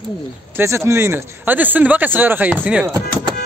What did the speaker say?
3 مليونات. هذا السن باقي صغير أخي ياسين ياك؟